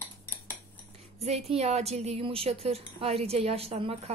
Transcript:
Zeytinyağı cildi yumuşatır. Ayrıca yaşlanma,